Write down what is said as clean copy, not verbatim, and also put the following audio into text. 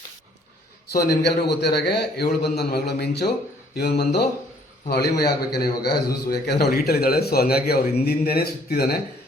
So ನಿಮ್ಗೆಲ್ರಿಗೂ ಗೊತ್ತಿರೋಗೆ ಇವಳು ಬಂದು ನನ್ನ ಮಗಳು ಮಿಂಚು, ಇವನು ಬಂದು ಹಳಿಮೈ ಆಗ್ಬೇಕೇನೋ ಇವಾಗ ಝೂಸು. ಯಾಕೆಂದ್ರೆ ಅವಳು ಈಟಲ್ಲಿದ್ದಾಳೆ. ಸೊ ಹಂಗಾಗಿ ಅವ್ರು ಹಿಂದಿಂದೇನೆ ಸುತ್ತಿದ್ದಾನೆ.